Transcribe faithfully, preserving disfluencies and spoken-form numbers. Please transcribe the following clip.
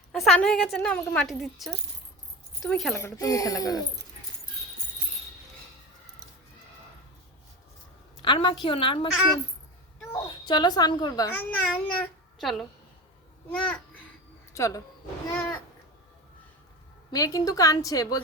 আর স্নান হয়ে গেছে না, আমাকে মাটি দিচ্ছ। তুমি খেলা করো, তুমি খেলা করো। আর মাখিও না, আর মাখিও না। চলো স্নান করবা, চলো চলো। মেয়ে কিন্তু কাঁদছে, বল।